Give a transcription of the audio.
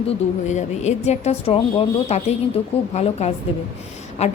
দূর হয়ে যাবে। এর যে একটা স্ট্রং গন্ধ, তাতেই কিন্তু খুব ভালো কাজ দেবে। আর